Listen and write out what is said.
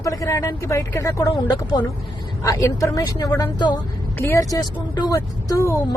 లోపలికి రావడానికి బయటకు వెళ్ళడానికి కూడా ఉండకపోను. ఆ ఇన్ఫర్మేషన్ ఇవ్వడంతో క్లియర్ చేసుకుంటూ వస్తూ.